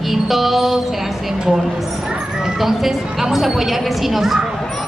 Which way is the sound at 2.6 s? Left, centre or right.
Centre.